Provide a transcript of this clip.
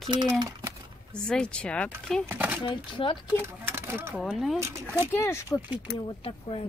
Такие зайчатки. Зайчатки. Прикольные. Хотишь купить мне вот такое?